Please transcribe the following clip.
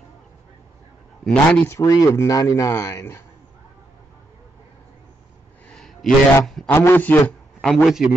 93 of 99. Yeah, I'm with you. I'm with you,